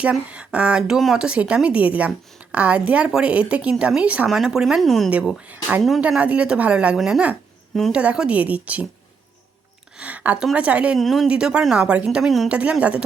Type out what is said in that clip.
Do মতো, সেটা আমি দিয়ে দিলাম। আর দেওয়ার পরে এতে কিন্তু আমি সামান্য পরিমাণ নুন দেবো। আর নুনটা না দিলে তো ভালো লাগবে না, না? নুনটা দেখো দিয়ে দিচ্ছি। আর তোমরা চাইলে নুন দিতেও পারো, নাও পারো, কিন্তু আমি নুনটা দিলাম যাতে।